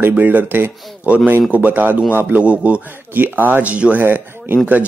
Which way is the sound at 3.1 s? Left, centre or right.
Right.